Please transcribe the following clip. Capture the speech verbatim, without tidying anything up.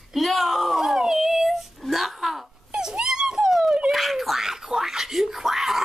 No! Please. No! It's beautiful. Quack, quack, quack.